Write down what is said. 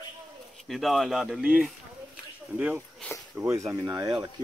Me dá uma olhada ali, entendeu? Eu vou examinar ela aqui.